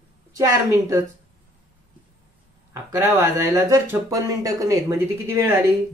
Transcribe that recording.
4 मिनिटच. 11 वाजायला जर 56 मिनिटं कमी आहेत म्हणजे ती किती वेळ आली?